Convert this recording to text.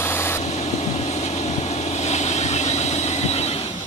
(no speech)